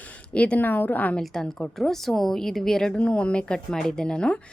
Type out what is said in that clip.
ಇದನ್ನು ಅವರು ಆಮೇಲೆ ತಂದು ಕೊಟ್ಟರು. ಸೊ ಇದು ಎರಡನ್ನೂ ಒಮ್ಮೆ ಕಟ್ ಮಾಡಿದ್ದೆ ನಾನು.